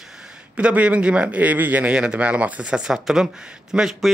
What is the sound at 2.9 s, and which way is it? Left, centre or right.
A man's voice, centre.